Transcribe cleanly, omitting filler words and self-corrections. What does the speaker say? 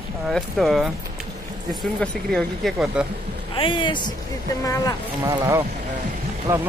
यस्तो यो सुनको सिक्री हो कि के को त? सिक्री त माला हो। माला हो। ल।